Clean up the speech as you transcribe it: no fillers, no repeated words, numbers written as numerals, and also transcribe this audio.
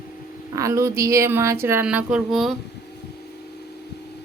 আলু দিয়ে মাছ রান্না করব।